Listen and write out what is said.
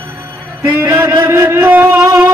तेरा दर तो।